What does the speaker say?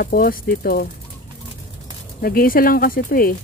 Tapos dito, nag-iisa lang kasi ito eh.